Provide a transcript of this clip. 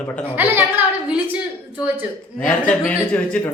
പെട്ടെന്ന്. അല്ല, ഞങ്ങൾ അവിടെ വിളിച്ച് ചോദിച്ചു. നേരത്തെ മേടിച്ച് വെച്ചിട്ടുണ്ട്.